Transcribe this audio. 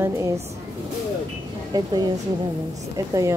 Is, ito yung cinnamon. Ito yung